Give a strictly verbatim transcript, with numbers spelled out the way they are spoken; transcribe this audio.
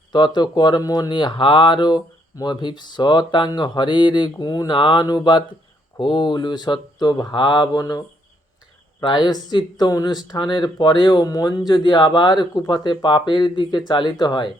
তত কর্ম নিহার মভীপ্সতাং হরের গুণানুবাদ খলু সত্য ভাবন। প্রায়শ্চিত্ত অনুষ্ঠানের পরেও মন যদি আবার কুপথে পাপের দিকে চালিত হয়।